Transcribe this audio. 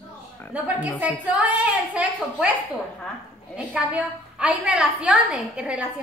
No, porque sexo es el sexo opuesto. Ajá. En cambio, hay relaciones.